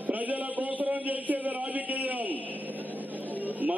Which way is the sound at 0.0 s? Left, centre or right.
Right.